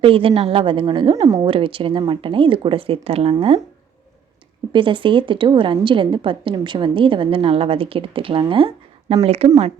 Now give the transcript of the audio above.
இப்போ இது நல்லா வதங்கினதும் நம்ம ஊற வச்சுருந்த மட்டனை இது கூட சேர்த்துடலாங்க. இப்போ இதை சேர்த்துட்டு ஒரு 5லேருந்து 10 நிமிஷம் வந்து இதை வந்து நல்லா வதக்கி எடுத்துக்கலாங்க. நம்மளுக்கு.